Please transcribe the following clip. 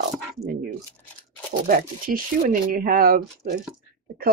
And then you pull back the tissue, and then you have the